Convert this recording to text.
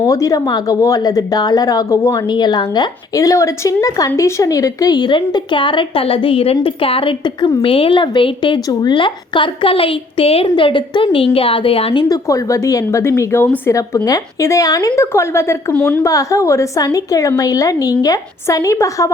மோதிரமாகவோ அல்லது டாலராகவோ அணியலாங்க. இதில் ஒரு சின்ன கண்டிஷன் இருக்கு. 2 கேரட் அல்லது 2 கேரட்டுக்கு மேலே வெயிட்டேஜ் உள்ள கற்களை தேர்ந்தெடுத்து நீங்க அதை அணிந்து கொள்வது என்பது மிகவும் சிறப்புங்க. இதை அணிந்து கொள்வதற்கு முன்பாக ஒரு சனிக்கிழமையில நீங்க சனி